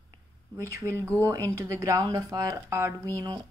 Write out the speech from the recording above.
which will go into the ground of our Arduino